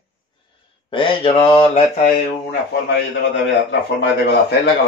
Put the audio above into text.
¿Ves? Yo no, esta es una forma que yo tengo también, otra forma que tengo de hacerla, con